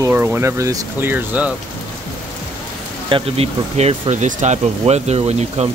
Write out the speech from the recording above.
Or whenever this clears up. You have to be prepared for this type of weather when you come